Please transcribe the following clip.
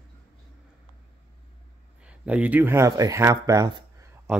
Now you do have a half bath on